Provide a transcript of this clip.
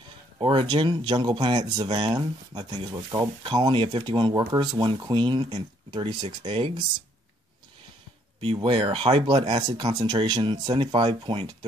Origin, Jungle Planet Zavan, I think is what's called. Colony of 51 workers, 1 queen, and 36 eggs. Beware, high blood acid concentration, 75.3.